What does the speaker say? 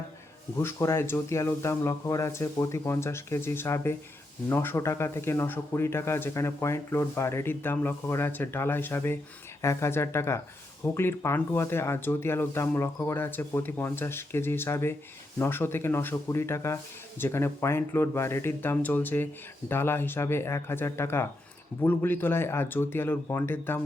গুসকরায় জ্যোতি আলুর দাম লক্ষ্য করা যাচ্ছে প্রতি 50 কেজি হিসাবে 900 টাকা থেকে 920 টাকা, যেখানে পয়েন্ট লোড বা রেডির দাম লক্ষ্য করা যাচ্ছে ডালা হিসাবে 1000 টাকা। হুগলির পান্ডুয়াতে আজ জ্যোতি আলুর দাম লক্ষ্য করা যাচ্ছে প্রতি 50 কেজি হিসাবে 900 থেকে 920 টাকা, যেখানে পয়েন্ট লোড বা রেডির দাম চলছে ডালা হিসাবে 1000 টাকা। বুলবুলিতলায় আজ জ্যোতি আলুর বন্ডের দাম।